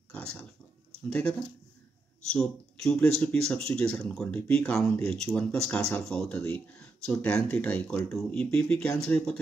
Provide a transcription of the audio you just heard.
Cos alpha, అంతే కదా. So Q ప్లేస్లో పీ సబ్స్టిట్యూట్ చేశారనుకోండి, పీ కామన్ తీయచ్చు, 1 plus cos alpha అవుతుంది. So tan theta equal to ఈ పీపీ క్యాన్సిల్ అయిపోతాయి.